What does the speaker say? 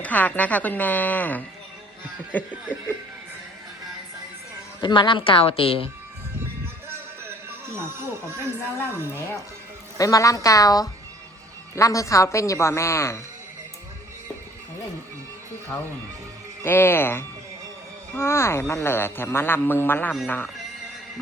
คักนะคะคุณแม่ เป็นหมอลำเก่าติ หมากูก็เป็นละล่ำแล้ว เป็นหมอลำเก่าลำคือเขาเป็นอยู่บ่แม่ เขาเล่นคือเขา เต้โอ้ยมันเหลือแถมหมอลำมึงหมอลำเนาะ